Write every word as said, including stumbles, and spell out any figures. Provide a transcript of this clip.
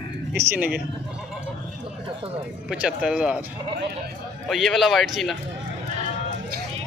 इस चीने के पचहत्तर हज़ार। और ये वाला वाइट चीना?